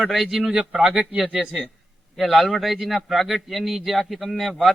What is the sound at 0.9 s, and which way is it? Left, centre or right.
A man's voice, centre.